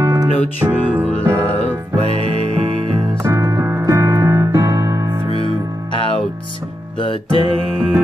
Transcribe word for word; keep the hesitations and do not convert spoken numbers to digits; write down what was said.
No true love ways. Throughout the day.